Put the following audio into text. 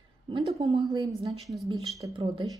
Ми допомогли їм значно збільшити продажі.